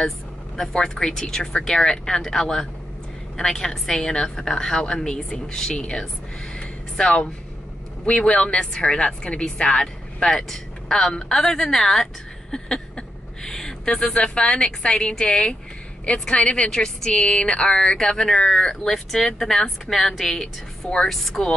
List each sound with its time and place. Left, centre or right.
0.6 s a woman's voice: centre
6.5 s a sound: left
8.2 s a woman's voice: left
21.1 s speech: centre